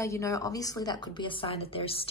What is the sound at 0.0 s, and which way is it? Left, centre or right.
A woman's voice, centre.